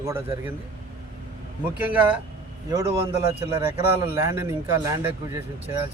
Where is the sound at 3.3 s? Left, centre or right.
Right.